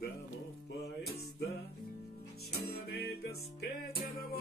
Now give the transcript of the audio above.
Домов поезда, Черный Петербург.